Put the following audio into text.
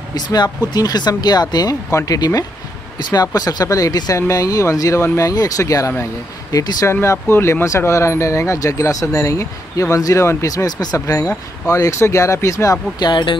इसमें आपको तीन किस्म के आते हैं क्वांटिटी में। इसमें आपको सबसे पहले 87 में आएंगी, 101 में आएंगे, 111 में आएंगे। 87 में आपको लेमन सेट वगैरह नहीं रहेगा, जग गिलास नहीं रहेंगे। ये 101 पीस में इसमें सब रहेगा। और 111 पीस में आपको क्या ऐड।